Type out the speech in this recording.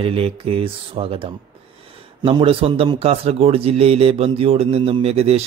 ചാനലിലേക്ക് സ്വാഗതം. നമ്മുടെ സ്വന്തം കാസർഗോഡ് ജില്ലയിലെ ബന്ദിയോട് നിന്നും ഏകദേശം